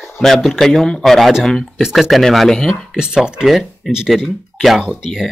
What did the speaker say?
मैं अब्दुल कय्यूम और आज हम डिस्कस करने वाले हैं कि सॉफ्टवेयर इंजीनियरिंग क्या होती है।